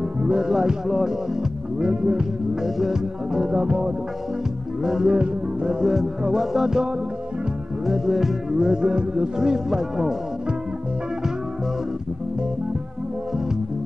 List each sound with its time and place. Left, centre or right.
0.2 s music: right
0.5 s music: centre
9.7 s music: centre